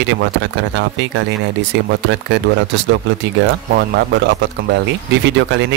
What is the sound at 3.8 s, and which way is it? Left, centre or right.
Speech, right.